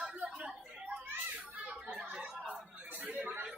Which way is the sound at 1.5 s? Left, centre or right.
Right.